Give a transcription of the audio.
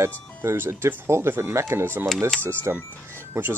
There's a whole different mechanism on this system, which was